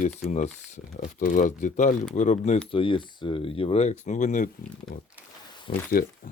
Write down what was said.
Є у нас АвтоВАЗ деталь виробництва, є Євроекс. Ну, вони, от. Ось я.